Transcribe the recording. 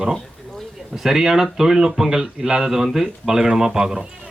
சரியான தொழில்நுட்பங்கள் இல்லாதது வந்து பலவீனமாக பார்க்குறோம்.